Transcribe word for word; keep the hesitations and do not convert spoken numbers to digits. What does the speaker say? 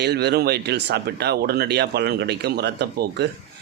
வெறும் வயிற்றில் சாப்பிட்டால் உடனடியாக பலன் கிடைக்கும். இரத்தப்போக்கு.